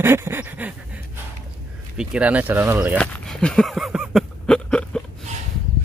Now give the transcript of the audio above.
Pikirannya jalan lur ya.